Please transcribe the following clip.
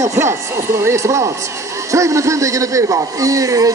Plaats, oftewel eerste plaats. 27 in de tweede plaats. Erik.